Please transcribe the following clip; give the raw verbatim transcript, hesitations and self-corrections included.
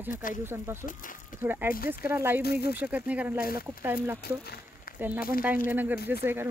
माझ्या काही दिवसांपासून. थोडं ॲडजस्ट करा. लाईव्ह मी घेऊ शकत नाही, कारण लाईव्हला खूप टाईम लागतो. त्यांना पण टाईम देणं गरजेचं आहे, कारण.